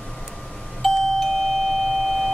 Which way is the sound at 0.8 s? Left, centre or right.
Centre.